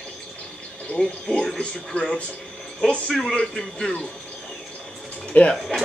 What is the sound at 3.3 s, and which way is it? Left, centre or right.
Speech, left.